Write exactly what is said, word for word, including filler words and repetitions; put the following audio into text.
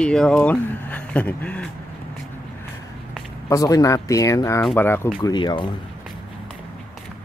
Pasukin natin ang Barako Grill.